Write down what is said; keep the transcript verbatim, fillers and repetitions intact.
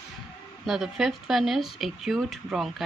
Now the fifth one is acute bronchitis.